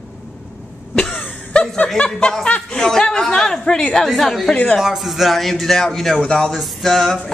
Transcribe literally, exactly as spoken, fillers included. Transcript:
These are empty boxes, Kelly. That was not a pretty. That was not a pretty look. Boxes that I emptied out, you know, with all this stuff.